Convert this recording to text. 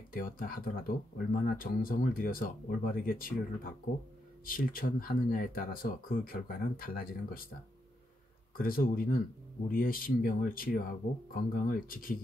되었다 하더라도 얼마나 정성을 들여서 올바르게 치료를 받고 실천하느냐에 따라서 그 결과는 달라지는 것이다. 그래서 우리는 우리의 신병을 치료하고 건강을 지키기